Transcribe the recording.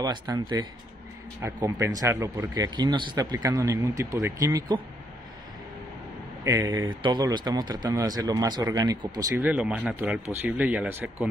Bastante a compensarlo, porque aquí no se está aplicando ningún tipo de químico. Todo lo estamos tratando de hacer lo más orgánico posible, lo más natural posible, y al hacer con